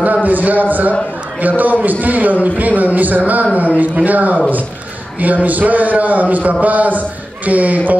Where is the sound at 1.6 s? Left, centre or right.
Right.